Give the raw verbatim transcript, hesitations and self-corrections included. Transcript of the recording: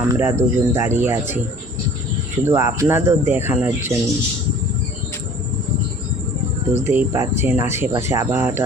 আমরা দুজন দাঁড়িয়ে আছি শুধু আপনাদের দেখানোর জন্য। বুঝতেই পারছেন আশেপাশে আবহাওয়াটা।